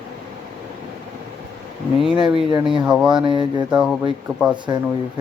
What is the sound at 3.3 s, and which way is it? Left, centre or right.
Speech, centre.